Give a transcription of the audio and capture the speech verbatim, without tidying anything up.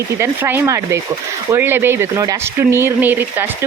ಇದನ್ನು ಫ್ರೈ ಮಾಡಬೇಕು, ಒಳ್ಳೆ ಬೇಯಬೇಕು. ನೋಡಿ, ಅಷ್ಟು ನೀರು ನೀರಿತ್ತು ಅಷ್ಟು.